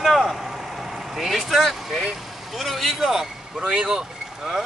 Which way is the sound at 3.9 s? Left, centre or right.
Centre.